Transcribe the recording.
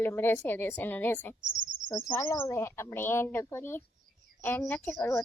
રહેશે, રહેશે ને રહેશે. તો ચાલો, હવે આપણે એન્ડ કરીએ. એન્ડ નથી કરવો.